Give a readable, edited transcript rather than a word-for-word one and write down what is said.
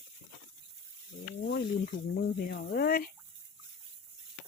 โอ้ย ลืมถุงมือพี่น้องเอ้ย